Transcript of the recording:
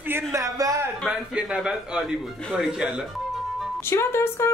-90 -90 عالی بود. باریکلا. چی باید درست کنم؟